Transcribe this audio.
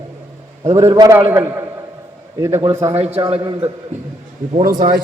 അതുപോലെ ഒരുപാട് ആളുകൾ ഇതിന്റെ കൂടെ സഹായിച്ച ആളുകളുണ്ട്, ഇപ്പോഴും സഹായിച്ചു.